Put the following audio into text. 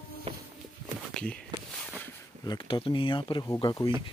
बाकी लगता तो नहीं यहाँ पर होगा कोई।